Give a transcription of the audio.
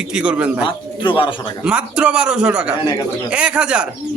বিক্রি করবেন ভাই? মাত্র 1200 টাকা। মাত্র 1200 টাকা। 1000। 1000।